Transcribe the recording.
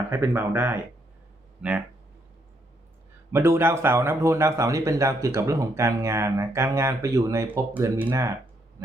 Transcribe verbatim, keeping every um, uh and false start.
ให้เป็นเบาได้ นะ มาดูดาวเสาร์นะทุกคนดาวเสาร์นี่เป็นดาวเกี่ยวกับเรื่องของการงานนะการงานไปอยู่ในภพเรือนวินาศ